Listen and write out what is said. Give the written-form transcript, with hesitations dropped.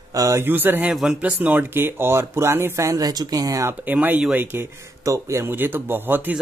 user हैं OnePlus Nord के और पुराने फैन रह चुके हैं आप MIUI के, तो यार मुझे तो बहुत ही